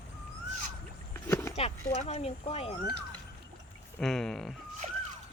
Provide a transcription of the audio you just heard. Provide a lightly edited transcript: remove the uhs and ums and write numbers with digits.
จากตัวเท่านิ้วก้อยอะเนอะ อืม